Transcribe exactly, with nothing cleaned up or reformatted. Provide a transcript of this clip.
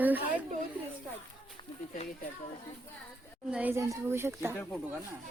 Guys, यांचं बघू शकता. फोटो का ना.